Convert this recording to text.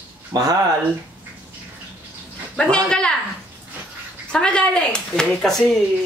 Mahal. Ba't ngayon ka lang? Saan ka galing? Eh, kasi.